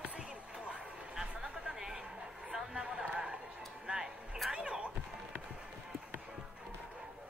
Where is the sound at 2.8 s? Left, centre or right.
Right.